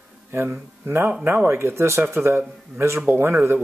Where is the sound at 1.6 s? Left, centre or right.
Right.